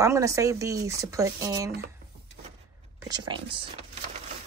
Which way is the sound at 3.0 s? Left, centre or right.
Centre.